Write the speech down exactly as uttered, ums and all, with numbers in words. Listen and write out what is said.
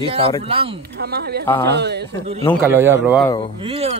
Sí, estaba rico. Jamás había escuchado de eso. Nunca lo había probado.